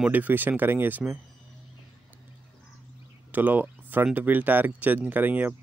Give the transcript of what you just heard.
Modification करेंगे इसमें। चलो front wheel tyre change करेंगे अब।